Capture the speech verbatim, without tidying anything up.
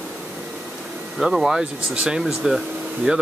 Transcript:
But otherwise, it's the same as the, the other.